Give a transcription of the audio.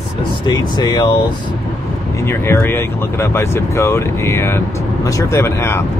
Estate sales in your area. You can look it up by zip code, and I'm not sure if they have an app.